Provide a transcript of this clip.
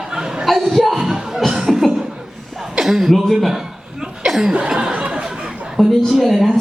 ไอ้ยะ ลุกขึ้นแบบ คนนี้ชื่ออะไรนะ